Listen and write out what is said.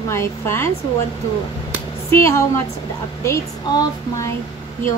My fans who want to see how much the updates of my new